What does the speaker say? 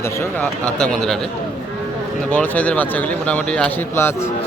দর্শক, আফতাবগঞ্জের হাটে বড় সাইজের বাচ্চাগুলি মোটামুটি 80 প্লাস।